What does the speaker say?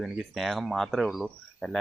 എനിക്ക് സ്നേഹം മാത്രമേ ഉള്ളൂ.